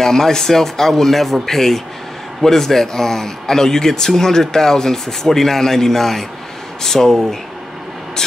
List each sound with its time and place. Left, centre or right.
0.0 s speech: centre